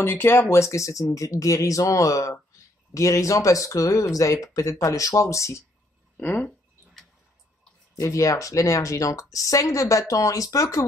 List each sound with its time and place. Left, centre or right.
0.0 s speech: left
6.1 s speech: centre
7.9 s speech: left